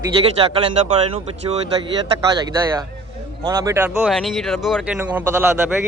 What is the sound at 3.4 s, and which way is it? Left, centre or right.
Speech, centre.